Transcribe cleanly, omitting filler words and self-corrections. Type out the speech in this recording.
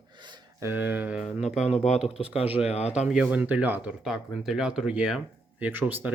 Напевно, багато хто скаже, а там є вентилятор. Так, вентилятор є. Якщо в старих